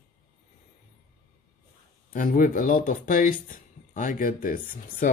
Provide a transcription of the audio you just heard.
And with a lot of paste, I get this. So